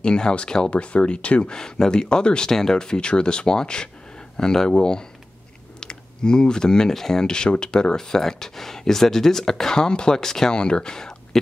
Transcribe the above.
In-house caliber 32. Now the other standout feature of this watch, and I will move the minute hand to show it to better effect, is that it is a complex calendar. It